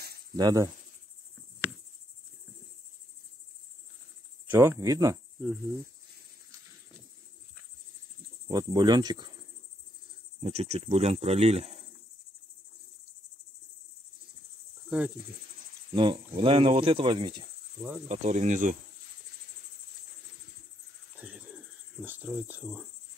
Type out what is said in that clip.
Да-да. Что, видно? Угу. Вот бульончик. Мы чуть-чуть бульон пролили. Какая тебе? Ну, вы, наверное, вот это возьмите. Ладно. Который внизу. Настроиться его.